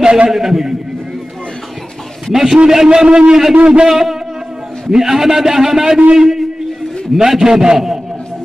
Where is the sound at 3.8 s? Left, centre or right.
Centre.